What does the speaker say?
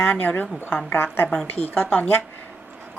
ในเรื่องของความรัก แต่บางทีก็ตอนเนี้ย